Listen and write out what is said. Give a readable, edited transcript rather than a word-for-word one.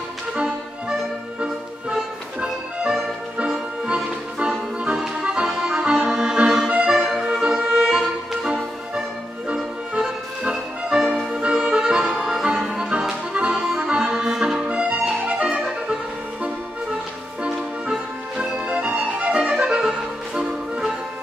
(no speech)